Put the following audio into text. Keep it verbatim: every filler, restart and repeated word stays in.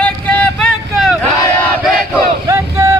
ಬೇಕೇ ಬೇಕು. ನ್ಯಾಯ ಬೇಕು. ಬೇಕೇ.